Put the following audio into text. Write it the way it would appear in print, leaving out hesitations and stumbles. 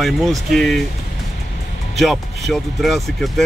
Маймунски джоб, защото трябва да се.